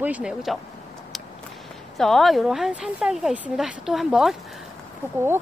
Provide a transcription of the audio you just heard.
보이시네요. 그죠? 그래서 이러한 산딸기가 있습니다. 그래서 또 한번 보고.